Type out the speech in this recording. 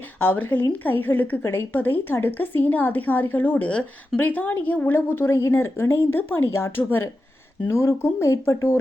அவர்களின் கைகளுக்கு கிடைப்பதை தடுக்க சீன அதிகாரிகளோடு பிரித்தானிய உளவுத்துறையினர் இணைந்து பணியாற்றுவர். 100க்கும் மேற்பட்டோர்.